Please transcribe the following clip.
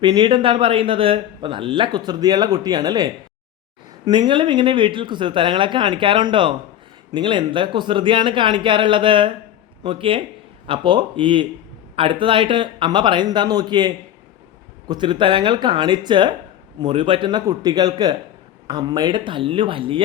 പിന്നീട് എന്താണ് പറയുന്നത്? അപ്പൊ നല്ല കുസൃതിയുള്ള കുട്ടിയാണ് അല്ലേ? നിങ്ങളും ഇങ്ങനെ വീട്ടിൽ കുസൃത്തരങ്ങളൊക്കെ കാണിക്കാറുണ്ടോ? നിങ്ങൾ എന്താ കുസൃതിയാണ് കാണിക്കാറുള്ളത്? നോക്കിയേ. അപ്പോൾ ഈ അടുത്തതായിട്ട് അമ്മ പറയുന്നത് എന്താന്ന് നോക്കിയേ. കുസൃത്തരങ്ങൾ കാണിച്ച് മുറി പറ്റുന്ന കുട്ടികൾക്ക് അമ്മയുടെ തല്ല് വലിയ